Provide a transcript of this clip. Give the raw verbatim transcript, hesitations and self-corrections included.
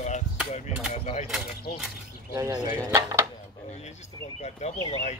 That's what I mean, uh, the height of the post is about the Yeah, yeah, yeah, same. yeah, yeah. Well, you just about got double the height.